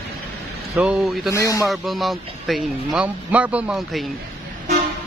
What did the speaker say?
So, ito na yung Marble Mountain. Marble Mountain.